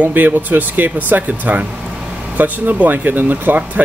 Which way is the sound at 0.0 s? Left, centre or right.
Right.